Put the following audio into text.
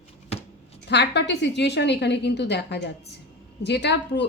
Third party situation এখানে কিন্তু দেখা যাচ্ছে, যেটা।